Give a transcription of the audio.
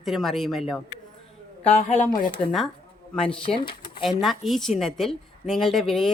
അറിയുമല്ലോ. കാഹളം മുഴക്കുന്ന മനുഷ്യൻ എന്ന ഈ ചിഹ്നത്തിൽ നിങ്ങളുടെ വിലയേറിയ